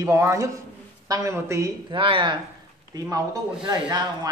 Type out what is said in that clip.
Bó nhức tăng lên một tí. Thứ hai là tí máu tụ sẽ đẩy ra ngoài.